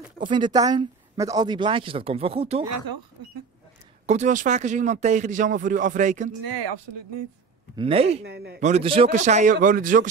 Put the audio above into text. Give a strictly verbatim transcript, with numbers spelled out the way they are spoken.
Of in de tuin met al die blaadjes, dat komt wel goed, toch? Ja, toch? Komt u wel eens vaker zo iemand tegen die zomaar voor u afrekent? Nee, absoluut niet. Nee? Nee, nee. Wonen er zulke saaie, wonen er zulke